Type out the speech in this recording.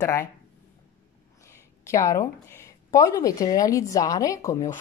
3. Chiaro? Poi dovete realizzare, come ho